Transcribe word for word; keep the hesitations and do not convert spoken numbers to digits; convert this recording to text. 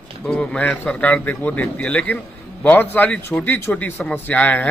तो मैं सरकार देख वो देखती है, लेकिन बहुत सारी छोटी छोटी समस्याएं हैं।